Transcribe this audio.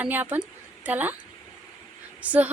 आणि आपण त्याला सहज.